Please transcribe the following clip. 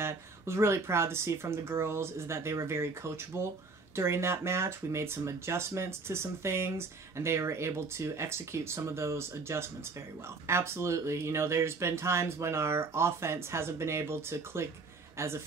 I was really proud to see from the girls is that they were very coachable during that match. We made some adjustments to some things, and they were able to execute some of those adjustments very well. Absolutely. You know, there's been times when our offense hasn't been able to click as